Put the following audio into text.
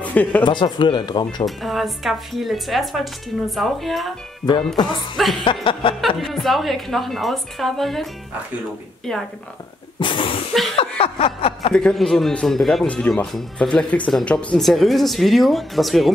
Was war früher dein Traumjob? Es gab viele. Zuerst wollte ich Dinosaurier werden. Dinosaurierknochenausgraberin. Archäologin. Ja, genau. Wir könnten so ein Bewerbungsvideo machen, weil vielleicht kriegst du dann Jobs. Ein seriöses Video, was wir rum.